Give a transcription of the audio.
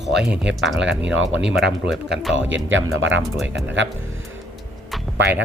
ขอให้เฮงให้ปังแล้วกันพี่น้องวันนี้มาร่ำรวยกันต่อเย็นย่ำนะมาร่ำรวยกันนะครับ ไปทั้ง